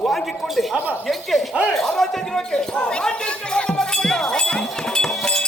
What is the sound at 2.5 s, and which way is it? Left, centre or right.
Speech, centre.